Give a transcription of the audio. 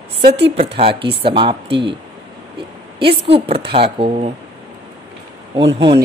सती प्रथा की समाप्ति, इस कुप्रथा को उन्होंने।